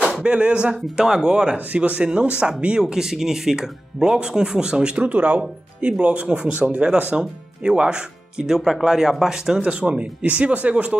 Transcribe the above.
Beleza? Então agora, se você não sabia o que significa blocos com função estrutural e blocos com função de vedação, eu acho que deu para clarear bastante a sua mente. E se você gostou